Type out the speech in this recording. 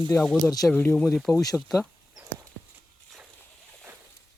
ते अगोदरच्या व्हिडिओमध्ये पाहू शकता.